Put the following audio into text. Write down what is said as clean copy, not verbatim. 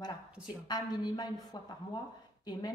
Voilà, c'est à minima une fois par mois et même.